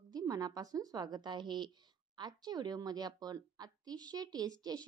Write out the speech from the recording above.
अगदी मनापासून स्वागत आहे. आजच्या व्हिडिओमध्ये आपण अतिशय टेस्टी अशी